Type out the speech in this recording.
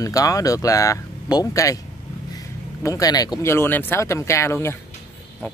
Mình có được là 4 cây. 4 cây này cũng giao luôn em 600k luôn nha. Một.